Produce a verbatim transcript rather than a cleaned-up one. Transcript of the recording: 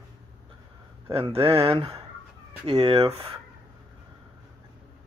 And then if